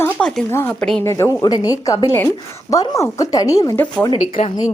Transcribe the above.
காப்பாத்துங்க அப்படின்னதும் உடனே கபிலன் வர்மாவுக்கு தனியே வந்து ஃபோன் அடிக்கிறாங்க.